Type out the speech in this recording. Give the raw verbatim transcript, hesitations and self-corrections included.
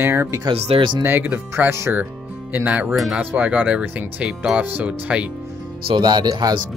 There, because there's negative pressure in that room. That's why I got everything taped off so tight, so that it has